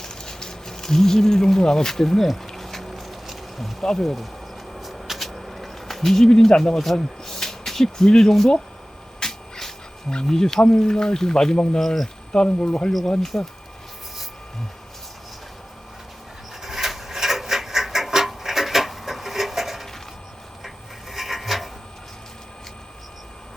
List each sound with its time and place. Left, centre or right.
0.0 s speech: centre
2.5 s bee: centre
3.8 s speech: centre
4.7 s a sound: centre
6.6 s speech: centre
9.2 s a sound: centre
10.2 s speech: centre
13.1 s speech: centre
16.6 s a sound: centre